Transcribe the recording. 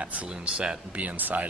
Saloon set, be inside.